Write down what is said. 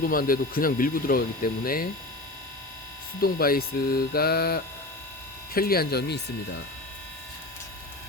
정도만 돼도 그냥 밀고 들어가기 때문에 수동 바이스가 편리한 점이 있습니다.